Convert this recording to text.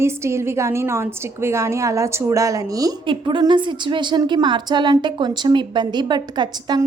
స్టీల్వి కానీ నాన్ స్టిక్వి కానీ అలా చూడాలని. ఇప్పుడున్న సిచ్యువేషన్కి మార్చాలంటే కొంచెం ఇబ్బంది, బట్ ఖచ్చితంగా.